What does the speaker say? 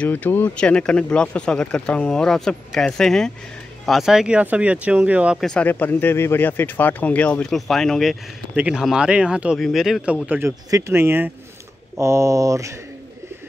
YouTube channel कनक blog पर स्वागत करता हूं। और आप सब कैसे हैं? आशा है कि आप सभी अच्छे होंगे और आपके सारे परिंदे भी बढ़िया फिट फाट होंगे और बिल्कुल फाइन होंगे। लेकिन हमारे यहाँ तो अभी मेरे भी कबूतर जो फिट नहीं हैं और।